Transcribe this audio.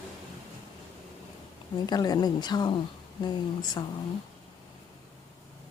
นี่ก็เหลือหนึ่งช่องหนึ่งสอง